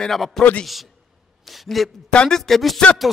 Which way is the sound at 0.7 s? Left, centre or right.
Centre.